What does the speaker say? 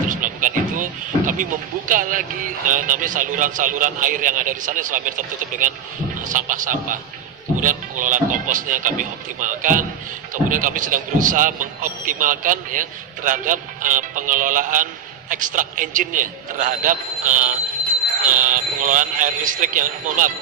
Terus melakukan itu, kami membuka lagi namanya saluran-saluran air yang ada di sana yang selama ini tertutup dengan sampah-sampah. Kemudian pengelolaan komposnya kami optimalkan, kemudian kami sedang berusaha mengoptimalkan ya terhadap pengelolaan ekstrak engine-nya terhadap pengelolaan air listrik yang, mohon maaf,